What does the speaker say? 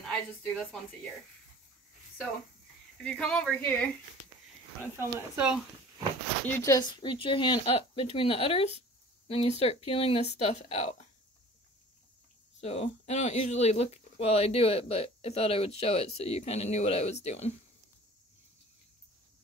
I just do this once a year. So if you come over here, I want to film it. So you just reach your hand up between the udders, and then you start peeling this stuff out. So I don't usually look while I do it, but I thought I would show it so you kind of knew what I was doing.